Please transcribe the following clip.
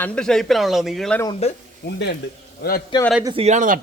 രണ്ട് ഷേപ്പിലാണുള്ളത്, നീളനുണ്ട് ഉണ്ടയുണ്ട്. ഒരൊറ്റ വെറൈറ്റി സീഡാണ്.